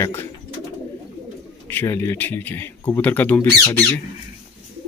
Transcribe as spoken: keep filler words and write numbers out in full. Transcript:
चलिए ठीक है, कबूतर का दुम भी दिखा दीजिए।